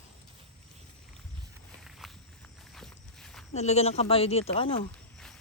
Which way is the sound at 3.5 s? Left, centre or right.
Left.